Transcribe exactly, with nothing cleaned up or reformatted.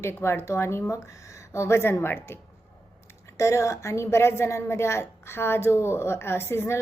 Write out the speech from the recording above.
Intake वाढतो आणि मग वजन वाढते. तर आणि बऱ्याच जणांमध्ये हा जो सीझनल.